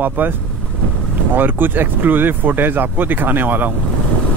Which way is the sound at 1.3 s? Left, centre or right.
Right.